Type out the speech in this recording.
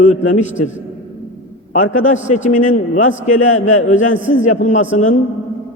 Öğütlemiştir. Arkadaş seçiminin rastgele ve özensiz yapılmasının